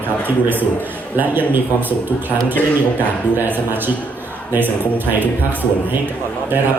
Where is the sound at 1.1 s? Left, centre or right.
Right.